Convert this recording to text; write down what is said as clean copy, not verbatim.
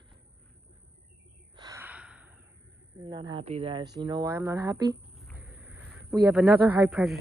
I'm not happy, guys. You know why I'm not happy? We have another high pressure.